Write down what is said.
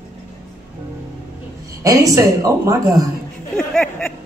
And he said, oh my God.